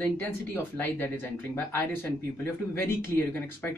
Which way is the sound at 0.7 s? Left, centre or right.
Left.